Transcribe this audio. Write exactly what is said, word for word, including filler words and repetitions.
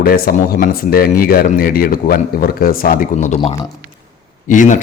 സമൂഹ മനസ്സിന്റെ അംഗീകാരം നേടിയെടുക്കുവാൻ ഇവർക്ക് സാധിക്കുന്നതുമാണ്. ഈ.